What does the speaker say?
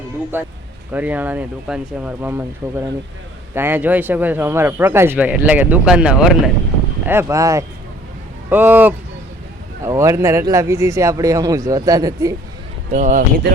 દુકાન, કરિયાણાની દુકાન છે મારા મામાના છોકરાની. તો અહીંયા જોઈ શકો છો અમારા પ્રકાશભાઈ, એટલે કે દુકાનના ઓનર. એ ભાઈ, ઓ ઓનર એટલા બીજી છે, આપણે અમુક જોતા નથી. તો મિત્રો.